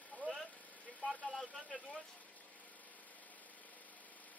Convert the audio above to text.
Atât. Și în partea altă te duci.